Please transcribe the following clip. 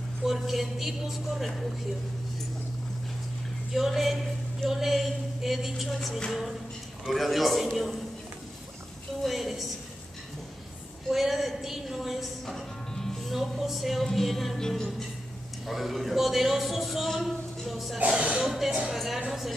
Porque en ti busco refugio. Yo le he dicho al Señor, mi Gloria a Dios. Señor, tú eres. Fuera de ti no poseo bien alguno. Aleluya. Poderosos son los sacerdotes paganos del